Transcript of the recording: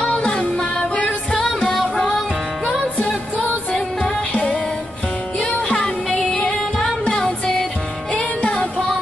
All of my words come out wrong, run circles in my head. You had me and I melted in the palm.